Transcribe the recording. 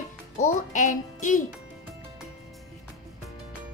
O N E.